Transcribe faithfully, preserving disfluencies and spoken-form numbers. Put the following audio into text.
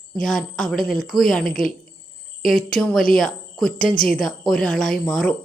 ഞാൻ അവിടെ നിൽക്കുകയാണെങ്കിൽ ഏറ്റവും വലിയ കുറ്റം ചെയ്ത ഒരാളായി മാറും.